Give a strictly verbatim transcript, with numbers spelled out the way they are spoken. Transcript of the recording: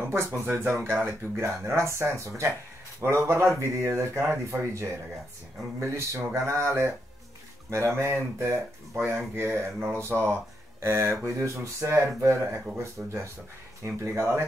Non puoi sponsorizzare un canale più grande, non ha senso. Cioè, volevo parlarvi di, del canale di Favij, ragazzi. È un bellissimo canale, veramente. Poi anche, non lo so, eh, quei due sul server. Ecco, questo gesto implica la